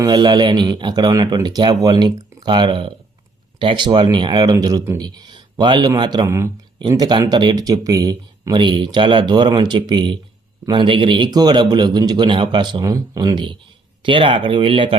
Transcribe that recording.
వెళ్ళాలి అని అక్కడ ఉన్నటువంటి క్యాబ్ వాళ్ళని, కార్ ట్యాక్సీ వాళ్ళని అడగడం జరుగుతుంది. వాళ్ళు మాత్రం ఇంతకంత రేటు చెప్పి మరి చాలా దూరం అని చెప్పి మన దగ్గర ఎక్కువ డబ్బులు గుంజుకునే అవకాశం ఉంది. తీరా అక్కడికి వెళ్ళాక.